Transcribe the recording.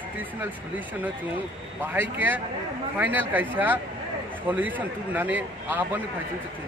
Constitutional solution no chwng bahai khe final kaisa solution tubunani aboni phaising se chwng.